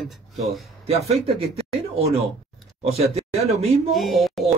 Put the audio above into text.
Todo. ¿Te afecta que estén o no? O sea, ¿te da lo mismo o